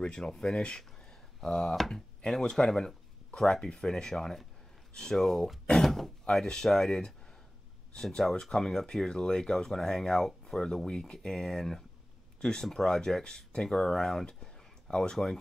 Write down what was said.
Original finish, and it was kind of a crappy finish on it. So I decided, since I was coming up here to the lake, I was going to hang out for the week and do some projects, tinker around. I was going